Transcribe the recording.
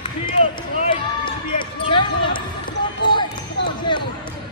Jalen, 4 points. Come on, Jalen.